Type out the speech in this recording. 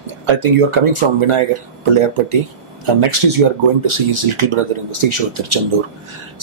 I think you are coming from Vinayagar, Pillaiyarpatti. And next is you are going to see his little brother in the seashore, Tiruchendur.